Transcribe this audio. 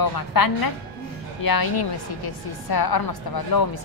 Fänne ja inimesi, kes siis armastavad loomi.